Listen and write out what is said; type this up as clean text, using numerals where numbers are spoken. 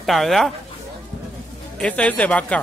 ¿Verdad? Esta es de vaca.